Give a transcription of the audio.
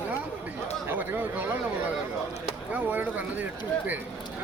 ഞാൻ ഓരോട് പറഞ്ഞത് 8 ഉറുപ്പ്യാണ്.